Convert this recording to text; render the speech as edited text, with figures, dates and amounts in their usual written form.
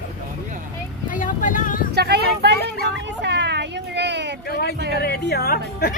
Kaya pala. Tsaka yung balon ng isa, yung red. Hindi ka ready, ha?